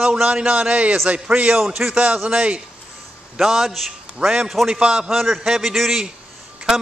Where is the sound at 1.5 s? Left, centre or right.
Centre.